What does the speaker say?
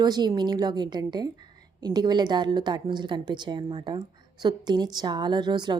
ఈరోజు ఈ mini vlog ఏంటంటే, ఇంటికి వెళ్ళే దారిలో తాటిముంజలు కనిపించాయి అనమాట. సో తిని చాలా రోజులు.